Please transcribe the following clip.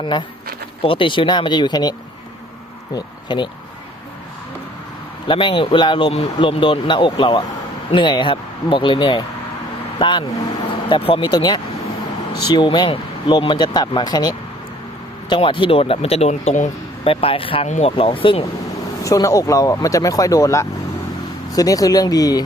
นะ ปกติชิวหน้ามันจะอยู่แค่นี้ นี่แค่นี้ แล้วแม่งเวลาลมโดนหน้าอกเราอะเหนื่อยครับ บอกเลยเหนื่อย ต้าน แต่พอมีตรงเนี้ย ชิวแม่งลมมันจะตัดมาแค่นี้ จังหวะที่โดนอะมันจะโดนตรงปลายปลายคางหมวกเรา ซึ่งช่วงหน้าอกเราอะมันจะไม่ค่อยโดนละ คือนี่คือเรื่องดี